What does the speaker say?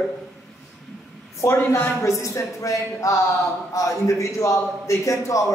49 resistant trained individual, they came to our